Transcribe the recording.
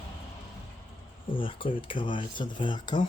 Легко відкривається дверка.